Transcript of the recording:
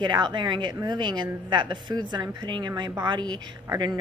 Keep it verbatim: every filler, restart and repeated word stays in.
Get out there and get moving, and that the foods that I'm putting in my body are to